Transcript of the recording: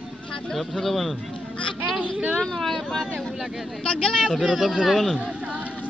Ya bisa tahu. Tapi rata bisa tahu.